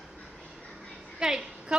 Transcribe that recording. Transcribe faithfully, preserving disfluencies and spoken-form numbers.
કઈ.